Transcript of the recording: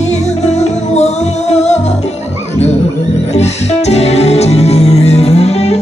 Water, take me to the river.